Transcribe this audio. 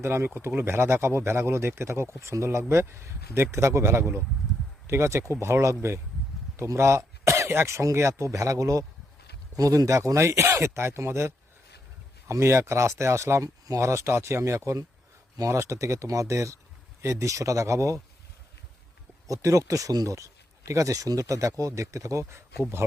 আমি কতগুলো ভেড়া দেখাবো, ভেড়াগুলো দেখতে থাকো, খুব সুন্দর লাগবে। দেখতে থাকো ভেড়াগুলো, ঠিক আছে, খুব ভালো লাগবে। তোমরা একসঙ্গে এত ভেড়াগুলো কোনোদিন দেখো নাই, তাই তোমাদের আমি এক রাস্তায় আসলাম। মহারাষ্ট্র আছি আমি এখন, মহারাষ্ট্র থেকে তোমাদের এই দৃশ্যটা দেখাবো, অতিরিক্ত সুন্দর, ঠিক আছে। সুন্দরটা দেখো, দেখতে থাকো, খুব ভালো।